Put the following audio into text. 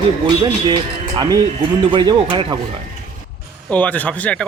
গিয়ে বলবেন যে আমি গোবিন্দবাড়ি যাবো, ওখানে ঠাকুর হয়। ও আচ্ছা, সবশেষে একটা।